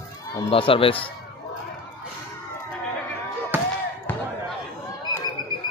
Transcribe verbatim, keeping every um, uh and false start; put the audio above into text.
उम्दा सर्विस।